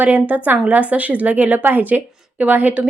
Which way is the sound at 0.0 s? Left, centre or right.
Right.